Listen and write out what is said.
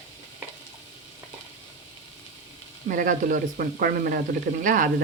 மிளகாத்தூள் ஒரு ஸ்பூன், குழம்பு மிளகாத்தூள் இருக்குதுங்களா அதுதான்.